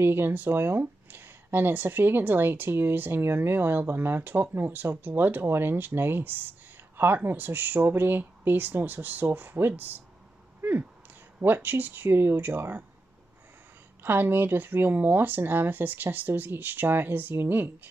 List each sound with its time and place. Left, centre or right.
0.0 s speech: right
10.6 s a sound: right
11.3 s speech: right
14.0 s speech: right